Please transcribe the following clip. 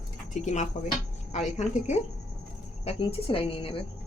ঠিকই মাপ হবে। আর এখান থেকে 1 ইঞ্চি সেলাই নিয়ে নেবে।